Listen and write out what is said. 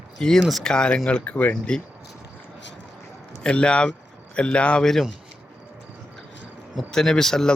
ഈ നിസ്കാരങ്ങൾക്ക് വേണ്ടി എല്ലാവരും മുത്തുനബി.